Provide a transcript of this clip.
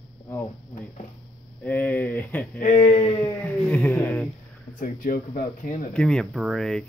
Oh, wait. Hey. Hey. It's a joke about Canada. Give me a break.